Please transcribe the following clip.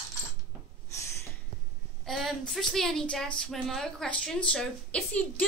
Firstly, I need to ask my mother a question, so if you do